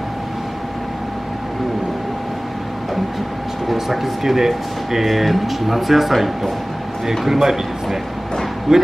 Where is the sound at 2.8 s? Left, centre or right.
Centre.